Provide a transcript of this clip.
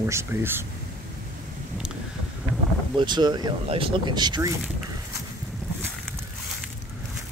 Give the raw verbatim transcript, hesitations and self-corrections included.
More space. But it's a you know, nice looking street.